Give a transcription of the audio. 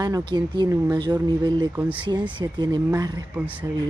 Quien tiene un mayor nivel de conciencia tiene más responsabilidad.